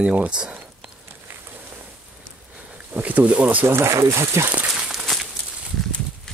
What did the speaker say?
8. Aki tud oroszul, az lefordíthatja.